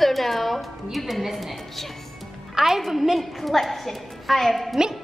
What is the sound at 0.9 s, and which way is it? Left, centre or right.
A man's voice, centre.